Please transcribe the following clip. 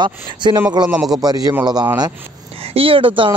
സിനിമകളും നമുക്ക് പരിചയമുള്ളതാണ്. ഈ അടുത്താണ്.